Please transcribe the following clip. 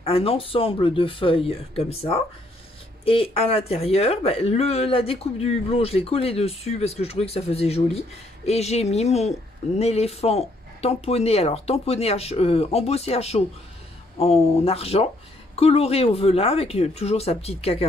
Un ensemble de feuilles comme ça. Et à l'intérieur, la découpe du hublot, je l'ai collé dessus parce que je trouvais que ça faisait joli. Et j'ai mis mon éléphant tamponné, alors tamponné, embossé à chaud en argent, coloré au velin avec toujours sa petite caca.